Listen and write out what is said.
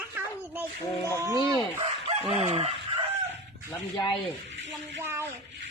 เขาอยู่ใน ปลูกบักมี่ อืม ลำไย ลำไย